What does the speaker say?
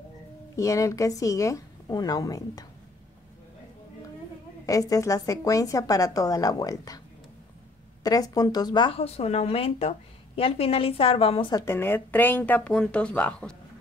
Y en el que sigue un aumento. Esta es la secuencia para toda la vuelta. 3 puntos bajos, un aumento, y al finalizar vamos a tener 30 puntos bajos.